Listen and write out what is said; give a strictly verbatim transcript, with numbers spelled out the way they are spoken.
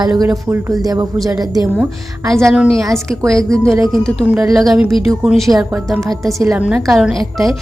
ভালো করে ফুল টুল দিয়ে আবার পূজাটা দেবো। আর জানো নি, আজকে কয়েকদিন ধরে কিন্তু তোমরা লগে আমি ভিডিও কোনো শেয়ার করতাম পারতাছিলাম না, কারণ একটাই।